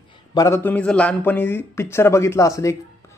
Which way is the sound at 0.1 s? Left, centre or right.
Centre.